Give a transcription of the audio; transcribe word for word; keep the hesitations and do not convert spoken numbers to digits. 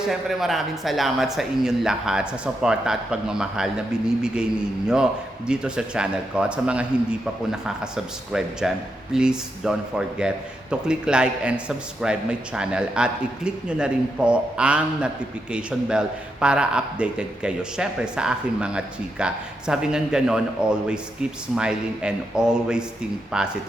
Siyempre, maraming salamat sa inyong lahat sa suporta at pagmamahal na binibigay ninyo dito sa channel ko. At sa mga hindi pa po nakaka-subscribe dyan, please don't forget to click like and subscribe my channel at i-click nyo na rin po ang notification bell para updated kayo. Siyempre, sa aking mga chika. Sabi nga ganon, always keep smiling and always think positive.